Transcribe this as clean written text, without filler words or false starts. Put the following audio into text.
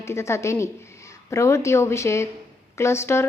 તથા તેની પ્રવૃત્તિઓ વિશે ક્લસ્ટર.